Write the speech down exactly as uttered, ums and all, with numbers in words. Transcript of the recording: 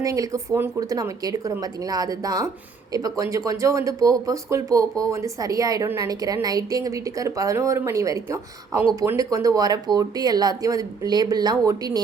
குழந்தைங்களுக்கு ஃபோன் கொடுத்து நம்ம கெடுக்கிறோம் பார்த்தீங்களா, அதுதான். இப்போ கொஞ்சம் கொஞ்சம் வந்து போக போக ஸ்கூல் போக போக வந்து சரியாயிடும்னு நினைக்கிறேன். நைட்டு எங்கள் வீட்டுக்காரர் பதினோரு மணி வரைக்கும் அவங்க பொண்ணுக்கு வந்து உர போட்டு எல்லாத்தையும் வந்து லேபிள்லாம் ஒட்டி.